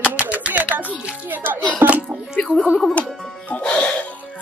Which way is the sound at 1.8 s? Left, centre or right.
Right.